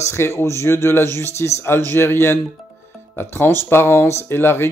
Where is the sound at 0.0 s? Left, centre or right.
Left.